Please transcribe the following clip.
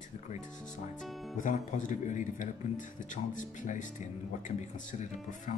To the greater society. Without positive early development, the child is placed in what can be considered a profound